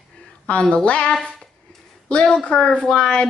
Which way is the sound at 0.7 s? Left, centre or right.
Left.